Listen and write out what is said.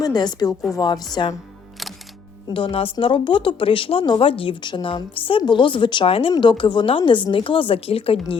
Не спілкувався. До нас на роботу прийшла нова дівчина. Все було звичайним, доки вона не зникла за кілька днів.